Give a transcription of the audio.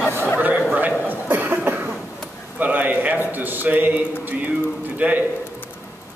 Very bright. But I have to say to you today,